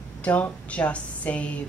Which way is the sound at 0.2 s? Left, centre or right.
Left.